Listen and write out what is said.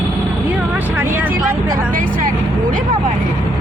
আমি আমার শাড়ি আর ভয় পেলাম। তাঁতের শাড়ি, ওরে বাবা রে।